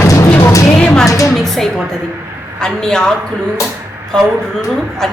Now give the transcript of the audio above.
అన్నీ ఒకే మాదిరిగా మిక్స్ అయిపోతుంది. అన్ని ఆకులు పౌడర్లు.